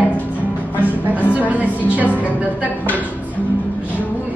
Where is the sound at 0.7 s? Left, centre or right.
Right.